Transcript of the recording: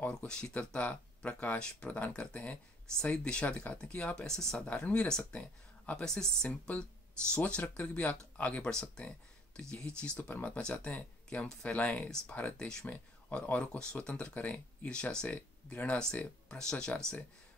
और को शीतलता, प्रकाश प्रदान करते हैं, सही दिशा दिखाते हैं कि आप ऐसे साधारण भी रह सकते हैं, आप ऐसे सिंपल सोच रख कर भी आप आगे बढ़ सकते हैं। तो यही चीज़ तो परमात्मा चाहते हैं कि हम फैलाएं इस भारत देश में और औरों को स्वतंत्र करें ईर्ष्या से, घृणा से, भ्रष्टाचार से।